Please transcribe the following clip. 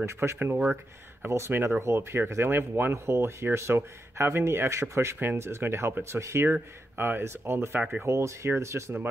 Inch push pin will work. I've also made another hole up here because they only have one hole here, so having the extra push pins is going to help it. So here is all the factory holes. Here, this is just in the mud.